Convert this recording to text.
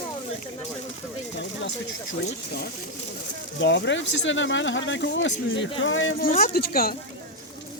Так, будь ласка, чуть-чуть, так. Добре, всі сюди на мене, гарненько усміхаємось. Златочка!